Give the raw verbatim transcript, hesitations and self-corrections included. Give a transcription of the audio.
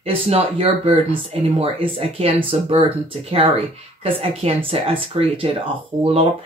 It's not your burdens anymore. It's a Cancer burden to carry, because a Cancer has created a whole lot of